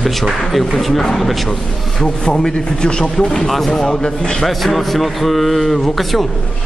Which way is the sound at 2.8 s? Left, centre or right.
Left.